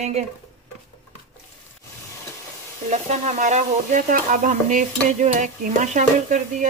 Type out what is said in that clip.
लहसुन हमारा हो गया था। अब हमने इसमें जो है कीमा शामिल कर दिया।